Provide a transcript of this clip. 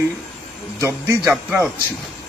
ଯଦି ଯାତ୍ରା ଅଛି।